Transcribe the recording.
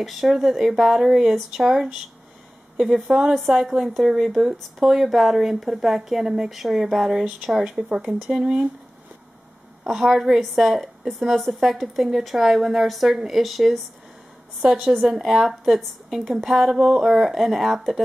Make sure that your battery is charged. If your phone is cycling through reboots, pull your battery and put it back in and make sure your battery is charged before continuing. A hard reset is the most effective thing to try when there are certain issues, such as an app that's incompatible or an app that